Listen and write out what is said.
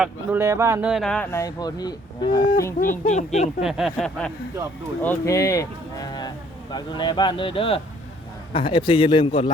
ดูแลบ้านด้วยนะฮะในโพธินะฮะจริงจริงจริงจริง โอเคนะฮะฝากดูแลบ้านด้วยเด้อ อ่ะ FC อย่าลืมกด